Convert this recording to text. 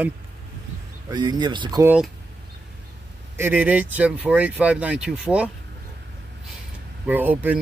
Or you can give us a call, 888-748-5924. We're open.